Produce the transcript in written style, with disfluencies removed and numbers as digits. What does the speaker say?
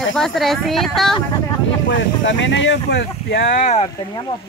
El postrecito. Y pues también ellos pues ya teníamos.